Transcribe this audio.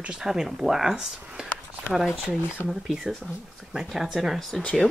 Just having a blast. Just thought I'd show you some of the pieces. Oh, looks like my cat's interested too.